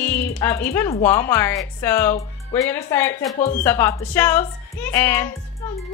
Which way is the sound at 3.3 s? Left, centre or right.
Left.